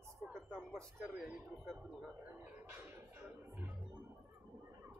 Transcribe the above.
Сколько там мошкары, они друг от друга отгоняют.